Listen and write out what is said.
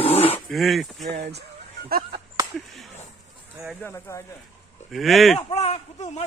ஏய். ஏய். போடா குத்து.